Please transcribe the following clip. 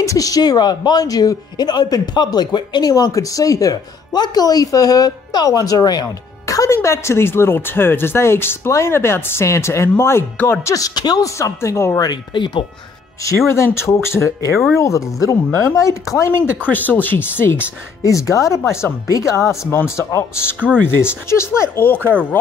Into She-Ra, mind you, in open public where anyone could see her. Luckily for her, no one's around. Cutting back to these little turds as they explain about Santa, and my god, just kill something already, people. She-Ra then talks to Ariel, the Little Mermaid, claiming the crystal she seeks is guarded by some big-ass monster. Oh, screw this. Just let Orko